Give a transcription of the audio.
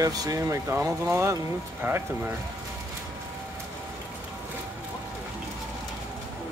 KFC and McDonald's and all that, and it's packed in there.